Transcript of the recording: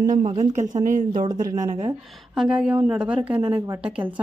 ನಮ್ಮ ಮಗನ ಕೆಲಸನೇ ದೊಡ್ಡದ್ರಿ ನನಗೆ. ಹಾಗಾಗಿ ಅವ್ನು ನಡ್ಬರ್ಕ ನನಗೆ ಒಟ್ಟು ಕೆಲಸ.